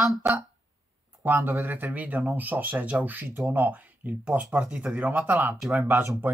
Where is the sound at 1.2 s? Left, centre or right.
Right.